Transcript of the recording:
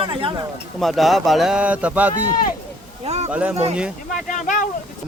ဟိုမှာဒါကဘာလဲသပတ်သီးဘာလဲမုန်ညင်း။ ဒီမှာတန်ပေါက်။